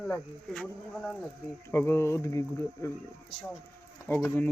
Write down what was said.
লাগে তুই বুড়ি বুড়ি বানান লাগবে। অগ ওদিকে ঘুরে। সব। অগজন।